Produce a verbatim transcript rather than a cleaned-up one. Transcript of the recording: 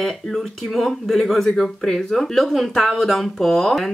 È l'ultimo delle cose che ho preso. Lo puntavo da un po'.